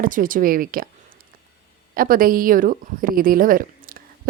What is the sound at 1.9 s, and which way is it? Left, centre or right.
A woman's voice, right.